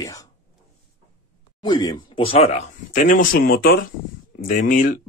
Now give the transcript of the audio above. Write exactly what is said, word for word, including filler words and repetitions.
Muy bien, pues ahora tenemos un motor de mil.